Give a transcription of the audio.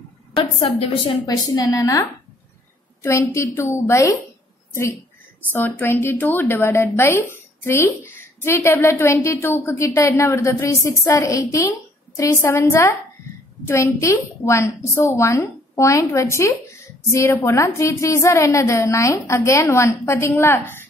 Third subdivision question என்னன்னா 22 by 3. So 22 divided by 3. 3 table 22க்கு கிட்ட என்ன வருது? 3 6 are 18, 3 7 are 21. So 1 point வச்சு 0 போடலாம். 3 3 are என்னது? 9. Again 1. பாத்தீங்களா?